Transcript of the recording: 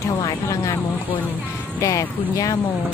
ถวายพลังงานมงคล แด่คุณย่าโม